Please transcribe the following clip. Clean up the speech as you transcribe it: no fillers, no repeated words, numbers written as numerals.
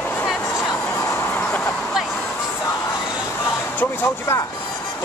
Do you want me to hold you back?